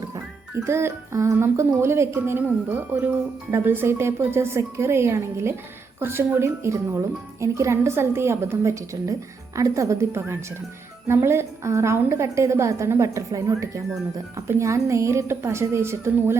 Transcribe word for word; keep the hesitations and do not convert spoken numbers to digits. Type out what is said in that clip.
ഇത് നമുക്ക് നൂല് വെക്കുന്നതിന് മുമ്പ് ഒരു double side tape വെച്ച് സെക്യൂർ ചെയ്യുകയാണെങ്കിൽ കുറച്ചും കൂടിയും ഇരുന്നോളും. എനിക്ക് രണ്ട് സ്ഥലത്ത് ഈ അബദ്ധം പറ്റിയിട്ടുണ്ട്. അടുത്ത അബദ്ധം ഇപ്പോൾ കാണിച്ചു തരാം. നമ്മൾ റൗണ്ട് കട്ട് ചെയ്ത ഭാഗത്താണ് ബട്ടർഫ്ലൈനെ ഒട്ടിക്കാൻ പോകുന്നത്. അപ്പം ഞാൻ നേരിട്ട് പശ തേച്ചിട്ട് നൂല്.